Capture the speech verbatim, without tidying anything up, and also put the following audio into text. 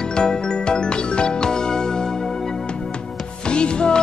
Frivo.